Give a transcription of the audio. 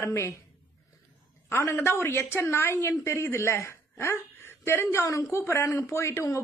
எல்லாருமே. அவனுங்க தான் ஒரு எச்ச நாய்ங்கன்னு தெரியுதுல்ல. தெரிஞ்சு அவனுங்க கூப்பிடுறானுங்க, போயிட்டு உங்க.